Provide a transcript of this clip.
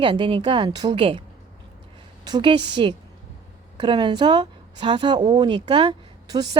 게 안 되니까 두 개, 두 개씩. 그러면서 4, 4, 5니까 두.